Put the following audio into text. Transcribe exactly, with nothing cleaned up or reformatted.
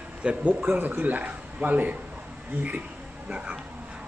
เสร็จปุ๊บเครื่องจะขึ้นแล้วว่า rate ยี่สิบ นะครับ